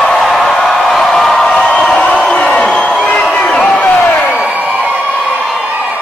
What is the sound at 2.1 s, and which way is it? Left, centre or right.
Crowd, left.